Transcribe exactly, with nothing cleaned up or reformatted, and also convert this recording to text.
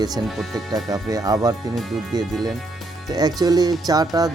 দিয়েছেন প্রত্যেকটা কাপে, আবার তিনি দুধ দিয়ে দিলেন। তো অ্যাকচুয়ালি চাটা।